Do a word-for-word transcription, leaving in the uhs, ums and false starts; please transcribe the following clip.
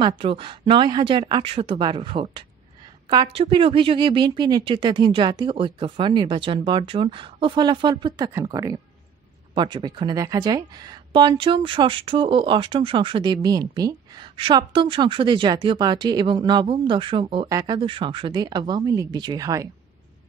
মাত্র নয় হাজার আটশত বারো ভোট। কারচুপির অভিযোগে বিএনপি নেতৃত্বাধীন জাতীয় ঐক্যফ্রন্ট নির্বাচন বর্জন ও ফলাফল প্রত্যাখ্যান করে। পর্যবেক্ষণে দেখা যায়, পঞ্চম, ষষ্ঠ ও অষ্টম সংসদে বিএনপি, সপ্তম সংসদে জাতীয় পার্টি এবং নবম, দশম ও একাদশ সংসদে আওয়ামী লীগ বিজয়ী হয়।